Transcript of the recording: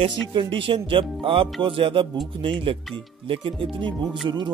ऐसी कंडीशन जब आपको ज़्यादा भूख नहीं लगती, लेकिन इतनी भूख ज़रूर।